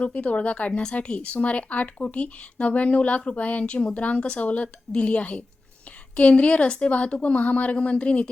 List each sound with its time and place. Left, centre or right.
0.0 s speech: left